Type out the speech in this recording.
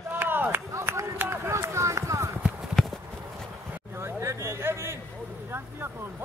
Evi, Evi!